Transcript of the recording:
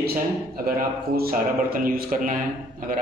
अच्छा है अगर आपको सारा बर्तन यूज़ करना है, अगर।